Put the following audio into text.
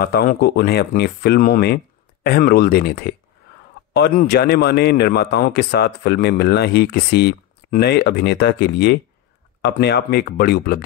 निर्माताओं को उन्हें अपनी फिल्मों में अहम रोल देने थे और इन जाने माने निर्माताओं के साथ फिल्में मिलना ही किसी नए अभिनेता के लिए अपने आप में एक बड़ी उपलब्धि।